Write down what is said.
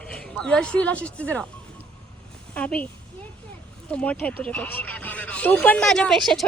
यशवीला शिस्ती जरा. अभि, तो मोठा आहे तुझ्यापेक्षा. तू पण माझ्यापेक्षा.